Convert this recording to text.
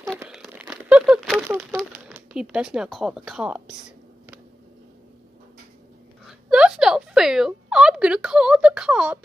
He best not call the cops. That's not fair. I'm gonna call the cops.